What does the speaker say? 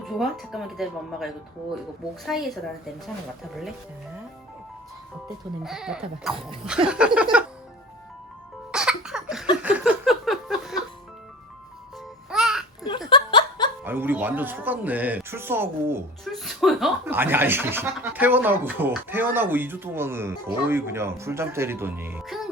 좋아? 잠깐만 기다려봐. 엄마가 이거 도 이거 목 사이에서 나는 냄새 한번 맡아볼래? 자, 어때 도 냄새 맡아봐. 아니 우리 완전 속았네. 출소하고. 출소요? 아니, 태어나고 2주 동안은 거의 그냥 풀잠 때리더니. 크는.